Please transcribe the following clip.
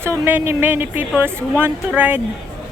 So many, many people want to ride.